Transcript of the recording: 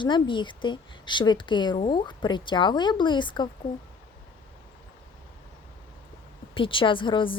Бігти. Швидкий рух притягує блискавку. Під час грози.